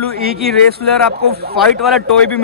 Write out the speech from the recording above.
WWE की wrestler आपको fight वाला टॉय भी।